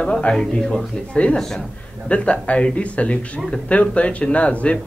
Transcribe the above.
به ID واخلي، صحیح ده که نه؟ دلته ID select شي. که ته ورته وایې چې نه، زه.